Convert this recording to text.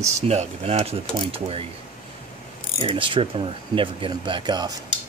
Snug, but not to the point where you're going to strip them or never get them back off.